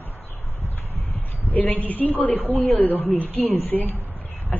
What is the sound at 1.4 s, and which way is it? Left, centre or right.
Speech, left.